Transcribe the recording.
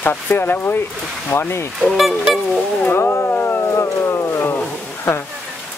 ถอดเสื้อแล้วเว้ยหมอนี่ โอ้ โอ้